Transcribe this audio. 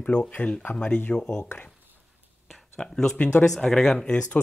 El amarillo ocre. O sea, los pintores agregan estos.